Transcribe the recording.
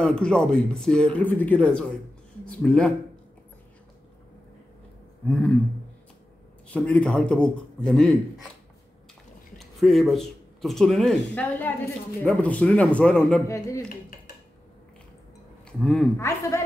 مالكوش دعوه بيه، بس رغيفه دي كده يا سهيل. بسم الله. تسلم إيدك يا حبيبه أبوك، جميل. في إيه بس؟ تفصليني؟ بقول لها اعدلي. لا بتفصليني يا ام سهيلة والنبي. اعدلي الفيديو. عارفه بقى.